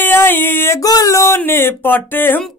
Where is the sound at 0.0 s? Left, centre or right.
Left.